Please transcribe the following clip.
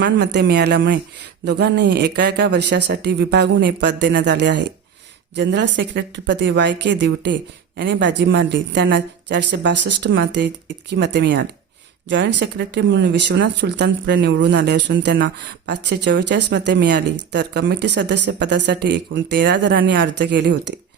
समान मते मिळाल्यामुळे दोघांनाही एका एका वर्षासाठी विभागून हे पद देण्यात आले आहे. जनरल सेक्रेटरीपदी YK Divate यांनी बाजी मारली. त्यांना 462 मते इतकी मते मिळाली. जॉईंट सेक्रेटरी म्हणून विश्वनाथ सुलतानपुरे निवडून आले असून त्यांना 544 मते मिळाली. तर कमिटी सदस्य पदासाठी एकूण 13 जणांनी अर्ज केले होते.